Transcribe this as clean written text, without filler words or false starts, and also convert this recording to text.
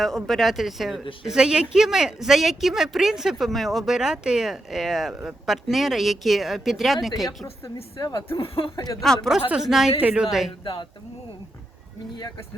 Обиратися за якими принципами обирати партнера, які підрядника, Знаєте, я які просто місцева, тому я дуже А, просто знаєте багато людей. знаю, да, тому мені якось.